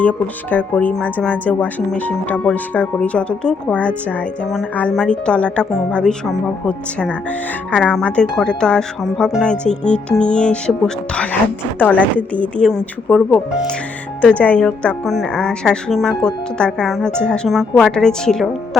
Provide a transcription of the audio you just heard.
পরিষ্কার করি, মাঝে মাঝে ওয়াশিং মেশিনটা পরিষ্কার করি, যতদূর করা যায়। যেমন আলমারির তলাটা কোনোভাবেই সম্ভব হচ্ছে না, আর আমাদের ঘরে তো আর সম্ভব নয় যে ইট নিয়ে এসে তলাতে দিয়ে দিয়ে উঁচু করব। তো যাই হোক, তখন শাশুড়ি মা করতো, তার কারণ হচ্ছে শাশুড়ি মা কোয়ার্টারে ছিল। তো।